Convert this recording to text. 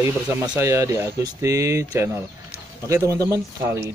Lagi bersama saya di Agusti Channel. Oke teman-teman, kali